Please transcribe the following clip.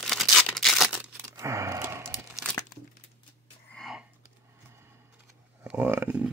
One,